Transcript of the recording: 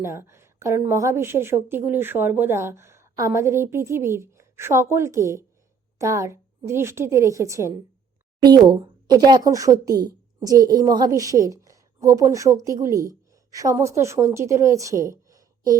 না, কারণ মহাবিশ্বের শক্তিগুলি সর্বদা আমাদের এই পৃথিবীর সকলকে তার দৃষ্টিতে রেখেছেন। প্রিয়, এটা এখন সত্যি যে এই মহাবিশ্বের গোপন শক্তিগুলি সমস্ত সঞ্চিত রয়েছে এই।